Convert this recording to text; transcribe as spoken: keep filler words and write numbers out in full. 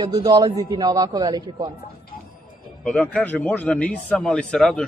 Dolaziti na ovako veliki koncert? Pa da vam kažem, možda nisam, ali se radujem.